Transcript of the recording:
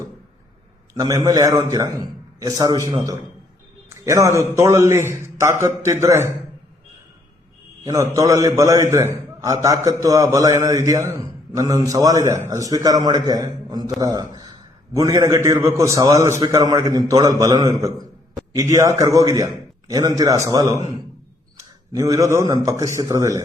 ನಮ್ಮ MLA ಯಾರು ಅಂತೀರಾ? SR Vishwanath ಅವರು. ಏನೋ ಅದು ತೋಳಲ್ಲಿ ತಾಕತ್ತಿದ್ರೆ, ಏನೋ ತೋಳಲ್ಲಿ ಬಲ ಇದ್ರೆ, ಆ ತಾಕತ್ತು ಆ ಬಲ ಏನಾದ್ರು ಇದೆಯಾ? ನನ್ನೊಂದು ಸವಾಲಿದೆ, ಅದು ಸ್ವೀಕಾರ ಮಾಡೋಕ್ಕೆ ಒಂಥರ ಗುಂಡಿಗೆನ ಗಟ್ಟಿ ಇರಬೇಕು. ಸವಾಲು ಸ್ವೀಕಾರ ಮಾಡೋಕ್ಕೆ ನಿಮ್ಮ ತೋಳಲ್ಲಿ ಬಲನೂ ಇರಬೇಕು. ಇದೆಯಾ? ಕರ್ಗೋಗಿದ್ಯಾ? ಏನಂತೀರಾ ಆ ಸವಾಲು? ನೀವು ಇರೋದು ನನ್ನ ಪಕ್ಕದ ಚಿತ್ರದಲ್ಲಿ.